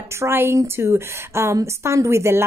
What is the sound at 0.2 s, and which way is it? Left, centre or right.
Speech, right.